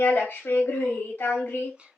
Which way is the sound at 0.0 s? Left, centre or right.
Left.